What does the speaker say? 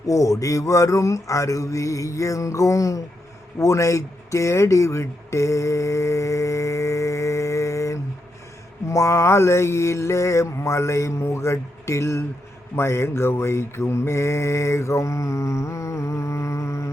ஓடி வரும் அருவி எங்கும் உனை தேடிவிட்டேன். மாலையிலே மலைமுகட்டில் மயங்க வைக்கும் மேகம்.